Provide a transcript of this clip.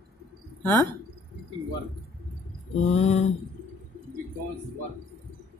Ha? Keeping work. Because work.